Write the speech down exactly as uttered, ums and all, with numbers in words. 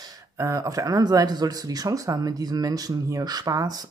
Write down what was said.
Äh, auf der anderen Seite solltest du die Chance haben, mit diesem Menschen hier Spaß